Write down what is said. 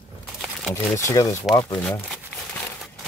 Okay, let's check out this Whopper, man.